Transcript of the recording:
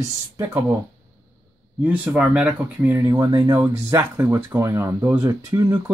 Despicable use of our medical community when they know exactly what's going on. Those are two nuclear.